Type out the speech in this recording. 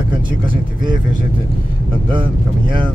Cantinho que a gente vê a gente andando, caminhando.